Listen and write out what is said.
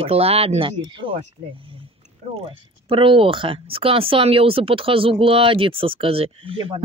Ладно. Иди, Проша. Проха. Сам я уже подхожу гладиться, скажи.